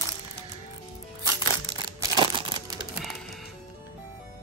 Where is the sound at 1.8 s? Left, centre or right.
Centre.